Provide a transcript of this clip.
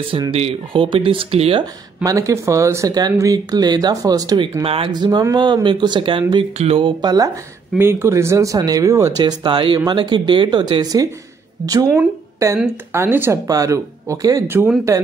చేసింది. Hope it is clear. మనకి second week లేదా first week, maximum మీకు సెకండ్ వీక్ లోపల మీకు రిజల్ట్స్ అనేవి వచ్చేస్తాయి. మనకి డేట్ వచ్చేసి జూన్ 10th అని చెప్పారు. Okay, June 10th.